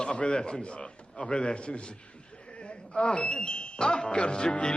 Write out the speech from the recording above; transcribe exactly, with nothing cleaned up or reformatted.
Affedersiniz, affedersiniz. Ah, ah karıcığım.